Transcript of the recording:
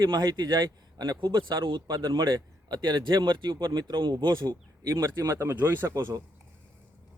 માહિતી જાય અને ખૂબ જ સારું ઉત્પાદન મળે. અત્યારે જે મરચી ઉપર મિત્રો હું ઊભો છું એ મરચીમાં તમે જોઈ શકો છો.